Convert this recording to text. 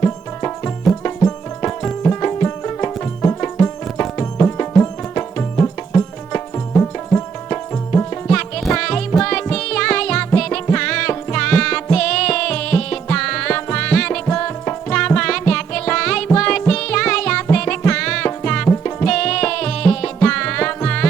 একলাই বসিয়া আছেন খানকাতে দামান গো দামান, একলাই বসিয়া আছেন খানকাতে দামান।